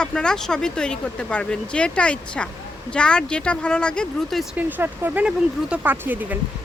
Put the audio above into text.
আপনারা সবই তৈরি করতে পারবেন, যেটা ইচ্ছা, যার যেটা ভালো লাগে দ্রুত স্ক্রিনশট করবেন এবং দ্রুত পাঠিয়ে দিবেন।